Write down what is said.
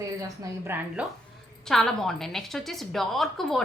Sale చేస్తున్నాం ఈ బ్రాండ్లో, చాలా బాగుంటాయి. నెక్స్ట్ వచ్చేసి డార్క్.